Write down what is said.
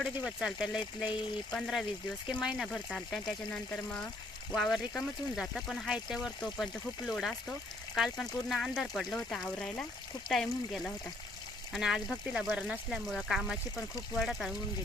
थोडे दिवस चालते, लईत लई 15-20 दिवस की महिनाभर चालते आणि त्याच्यानंतर मग वावर रिकामच होऊन जातं. पण हाय त्यावर तोपर्यंत खूप लोड असतो. काल पण पूर्ण अंधार पडलं होता आवरायला, खूप टाईम होऊन गेला होता. आणि आज भक्तीला बरं नसल्यामुळं कामाची पण खूप वडाताळ होऊन गेली.